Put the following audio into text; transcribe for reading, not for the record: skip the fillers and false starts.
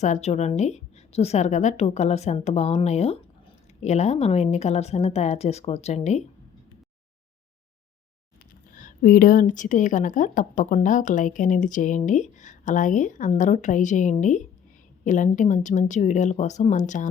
ఒకసారి చూడండి, చూసారు కదా 2 కలర్స్ ఎంత బాగున్నాయో. ఇలా మనం ఎన్ని కలర్స్ అయినా తయారు చేసుకోవచ్చండి. వీడియో నచ్చితే కనుక తప్పకుండా ఒక లైక్ అనేది చేయండి. అలాగే అందరూ ట్రై చేయండి. ఇలాంటి మంచి మంచి వీడియోల కోసం మన ఛానల్.